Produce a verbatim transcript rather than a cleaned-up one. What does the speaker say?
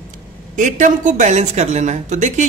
Atom को balance कर लेना है। तो देखिए।